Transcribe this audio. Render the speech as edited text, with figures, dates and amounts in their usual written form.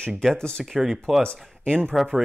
Should get the Security Plus in preparation.